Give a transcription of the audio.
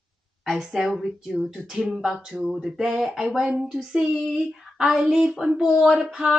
I sailed with you to Timbuktu the day I went to sea. I live on board a